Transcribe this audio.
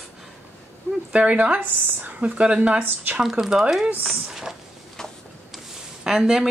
Very nice. We've got a nice chunk of those. And then we